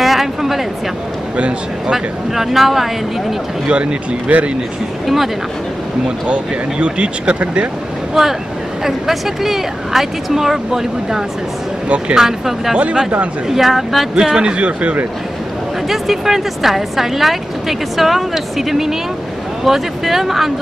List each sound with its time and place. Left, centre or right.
0.0 s a sound: centre
1.9 s speech: centre
3.6 s speech: right
5.0 s speech: centre
6.0 s speech: right
8.1 s speech: centre
14.1 s speech: centre
14.6 s speech: right
15.9 s speech: centre